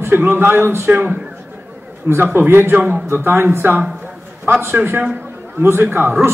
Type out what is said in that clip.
Przyglądając się zapowiedziom do tańca, patrzę się, muzyka.